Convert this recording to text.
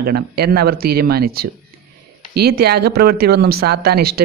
എന്നവർ തീരുമാനിച്ചു. ഈ ത്യാഗപ്രവൃത്തികളൊന്നും സാത്താൻ.